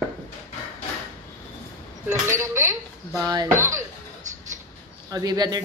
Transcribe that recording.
लंबे लंबे बाल। अभी अभी आपने।